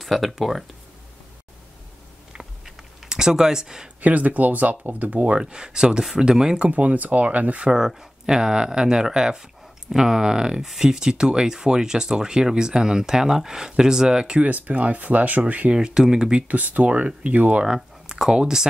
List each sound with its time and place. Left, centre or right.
0.0 s speech: centre
2.3 s typing: centre
4.0 s speech: right
5.4 s speech: right
6.7 s speech: right
7.7 s speech: centre
14.4 s speech: right
15.7 s speech: centre
16.4 s speech: right
18.3 s speech: centre